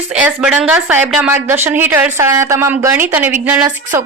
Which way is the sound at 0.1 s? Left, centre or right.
Centre.